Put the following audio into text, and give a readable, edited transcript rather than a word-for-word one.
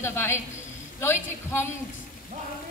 Dabei. Leute, kommt.